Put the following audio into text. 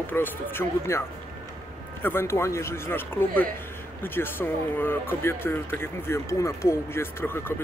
Po prostu w ciągu dnia. Ewentualnie, jeżeli znasz kluby, gdzie są kobiety, tak jak mówiłem, pół na pół, gdzie jest trochę kobiet,